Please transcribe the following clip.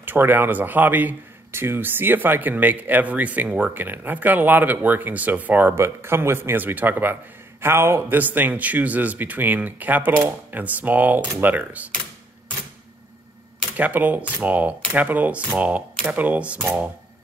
tore down as a hobby to see if I can make everything work in it. And I've got a lot of it working so far, but come with me as we talk about how this thing chooses between capital and small letters. Capital, small, capital, small, capital, small.